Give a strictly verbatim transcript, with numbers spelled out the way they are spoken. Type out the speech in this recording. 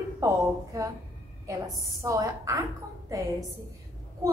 Pipoca, ela só acontece